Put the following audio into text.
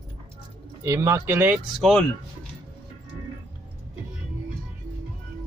Immaculate School.